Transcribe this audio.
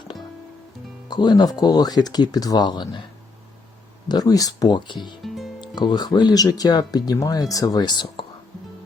Коли навколо хиткі підвалини. Даруй спокій, коли хвилі життя піднімаються високо.